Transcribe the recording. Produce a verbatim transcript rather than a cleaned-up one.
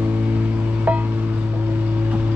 (no speech)